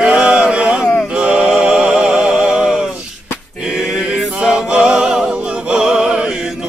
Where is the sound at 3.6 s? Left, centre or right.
Centre.